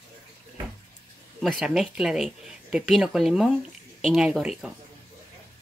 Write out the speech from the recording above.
Nuestra mezcla de pepino con limón en algo rico.